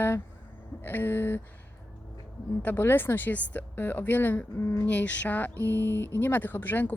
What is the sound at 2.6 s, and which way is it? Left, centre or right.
Speech, left.